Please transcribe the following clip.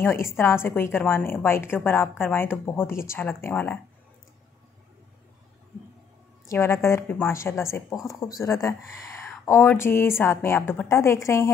हो, इस तरह से कोई करवाने वाइट के ऊपर आप करवाएं तो बहुत ही अच्छा लगने वाला है। ये वाला कलर भी माशाल्लाह से बहुत खूबसूरत है। और जी साथ में आप दुपट्टा देख रहे हैं।